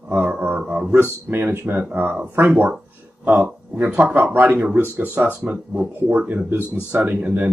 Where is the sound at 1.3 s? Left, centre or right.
Right.